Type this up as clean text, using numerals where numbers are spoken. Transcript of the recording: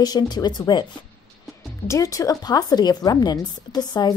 To its width. Due to a paucity of remnants, the size